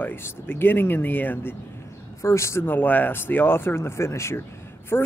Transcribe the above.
The beginning and the end, the first and the last, the author and the finisher.